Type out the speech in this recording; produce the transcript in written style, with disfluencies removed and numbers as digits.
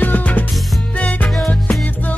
Take your sheets.